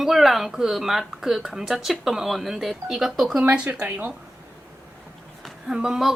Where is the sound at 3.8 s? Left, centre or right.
Centre.